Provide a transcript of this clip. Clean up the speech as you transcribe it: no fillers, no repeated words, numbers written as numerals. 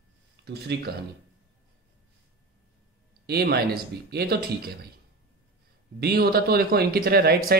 दूसरी कहानी, a minus B, a तो ठीक है भाई, b होता तो देखो इनकी तरह राइट साइड।